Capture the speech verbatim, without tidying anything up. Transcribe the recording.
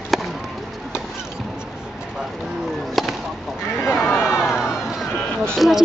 Bloody.